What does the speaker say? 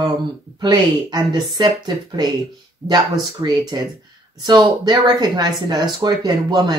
play and deceptive play that was created. So they're recognizing that a Scorpion woman